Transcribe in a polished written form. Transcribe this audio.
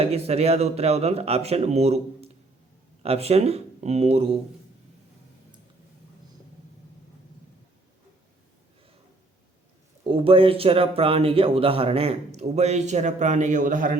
ಸರಿಯಾದ ಉತ್ತರ ಯಾವುದಂದ್ರೆ ಆಪ್ಷನ್ 3. ಆಪ್ಷನ್ 3. ಉಭಯಚರ ಪ್ರಾಣಿಗೆ ಉದಾಹರಣೆ. ಉಭಯಚರ ಪ್ರಾಣಿಗೆ ಉದಾಹರಣೆ.